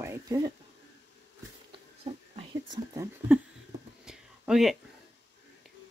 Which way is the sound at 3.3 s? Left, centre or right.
Centre.